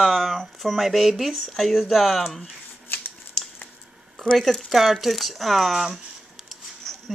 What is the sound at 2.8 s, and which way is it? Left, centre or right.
Shuffling cards, left.